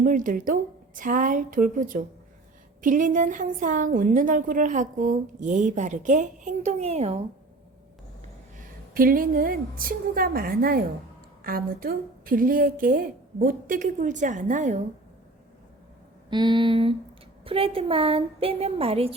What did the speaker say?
동물들도 잘 돌보죠. 빌리는 항상 웃는 얼굴을 하고 예의 바르게 행동해요. 빌리는 친구가 많아요. 아무도 빌리에게 못되게 굴지 않아요. 프레드만 빼면 말이죠.